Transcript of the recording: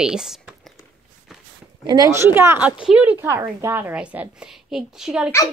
And then she got a cutie cut, or got her, I said. She got a cutie.